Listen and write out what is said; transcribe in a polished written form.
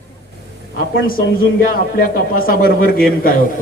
आपण समजून घ्या आपल्या कपासाबरोबर गेम काय होतो.